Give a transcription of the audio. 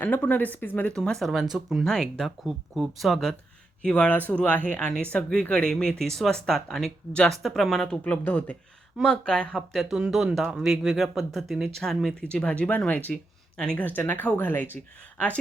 अन्नपूर्णा रेसिपीजमध्ये तुम्हा सर्वांचं पुन्हा एकदा खूप खूप स्वागत. हिवाळा सुरू आहे आणि सगळीकडे मेथी स्वस्तात आणि जास्त प्रमाणात उपलब्ध होते. मग काय, हप्त्यातून दोनदा वेगवेगळ्या पद्धतीने छान मेथीची भाजी बनवायची आणि घरच्यांना खाऊ घालायची. अशी.